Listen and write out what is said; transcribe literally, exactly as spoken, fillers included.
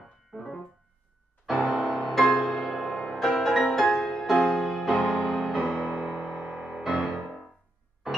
(no speech)